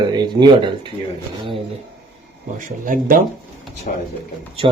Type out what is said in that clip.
এই new adult. মাশাআল্লাহ, একদম। 6000 টাকা।